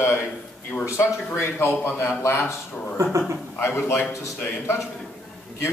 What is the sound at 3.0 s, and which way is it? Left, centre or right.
Speech, right.